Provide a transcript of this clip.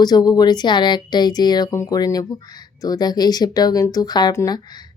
চৌকো করেছি, আর একটা এই যে এরকম করে নেব। তো দেখো এই শেপটাও কিন্তু খারাপ না।